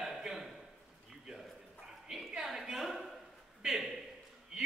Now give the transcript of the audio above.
A gun. You got a gun. I ain't got a gun. Billy, you.